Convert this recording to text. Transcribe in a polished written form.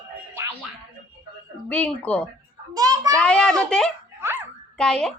बिंको. काय आणू ते? काय आहे?